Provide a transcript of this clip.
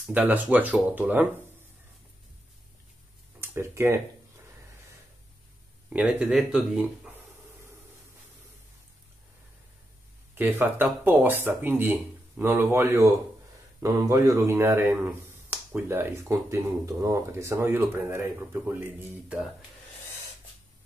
Dalla sua ciotola, perché mi avete detto che è fatta apposta, quindi non voglio rovinare il contenuto, no? Perché sennò io lo prenderei proprio con le dita.